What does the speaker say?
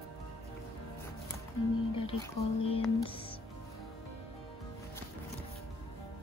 Ini dari Collins.